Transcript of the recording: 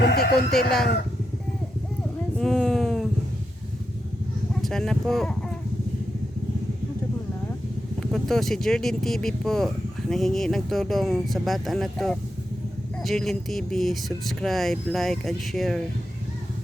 Konti-konti lang. Sana po. Ako to, si Jerlyn TV po. Nahingi ng tulong sa bata na to. Jerlyn TV, subscribe, like, and share.